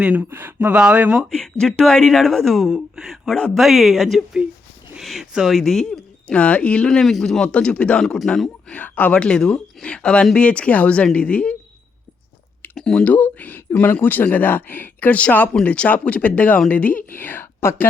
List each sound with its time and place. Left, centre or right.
0.3 s speech: right
0.7 s speech: right
1.3 s speech: centre
5.8 s speech: left
7.0 s speech: centre
7.4 s speech: left
9.1 s speech: centre
12.7 s a sound: centre
13.1 s speech: left
15.6 s a woman's voice: left